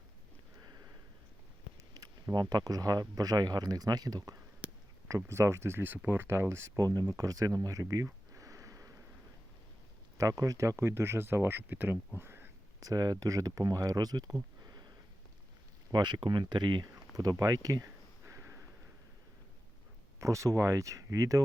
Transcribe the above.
Вам також бажаю гарних знахідок, щоб завжди з лісу повертались з повними корзинами грибів. Також дякую дуже за вашу підтримку. Це дуже допомагає розвитку. Ваші коментарі, вподобайки просувають відео.